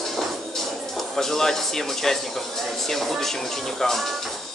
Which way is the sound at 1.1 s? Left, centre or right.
Centre.